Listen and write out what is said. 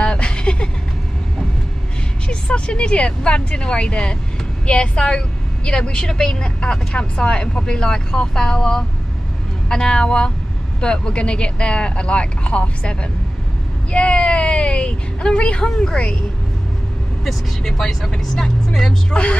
She's such an idiot, ranting away there. Yeah, so, you know, we should have been at the campsite in probably like half hour, an hour, but we're gonna get there at like 7:30. Yay! And I'm really hungry. It's because you didn't buy yourself any snacks, isn't it? Them strawberries.